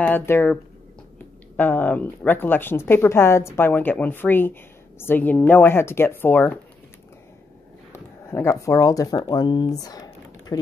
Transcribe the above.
Had their Recollections paper pads, buy one, get one free. So you know I had to get four. And I got four all different ones. Pretty.